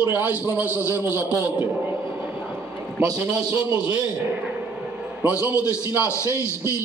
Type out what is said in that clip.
Reais para nós fazermos a ponte. Mas se nós formos ver, nós vamos destinar 6 bilhões.